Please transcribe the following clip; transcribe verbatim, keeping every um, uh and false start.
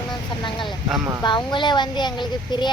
சொன்னாங்கல்ல. ஆமாம். இப்போ அவங்களே வந்து எங்களுக்கு ஃப்ரீயாக.